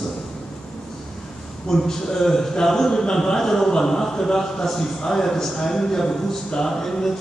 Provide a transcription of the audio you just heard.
Und da wurde dann weiter darüber nachgedacht, dass die Freiheit des einen ja bewusst da endet,